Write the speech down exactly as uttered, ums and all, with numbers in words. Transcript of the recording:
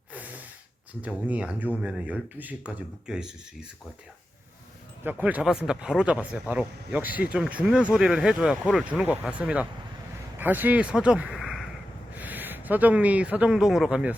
진짜 운이 안 좋으면 열두 시까지 묶여 있을 수 있을 것 같아요. 자, 콜 잡았습니다. 바로 잡았어요. 바로. 역시 좀 죽는 소리를 해줘야 콜을 주는 것 같습니다. 다시 서정, 서정리, 서정동으로 갑니다.